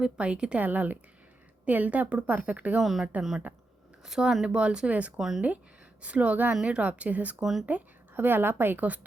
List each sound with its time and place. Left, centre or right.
0.0 s speech: centre
0.6 s a woman's voice: right
2.8 s speech: centre
3.5 s speech: right
4.0 s speech: centre
5.1 s speech: centre
6.0 s a woman's voice: right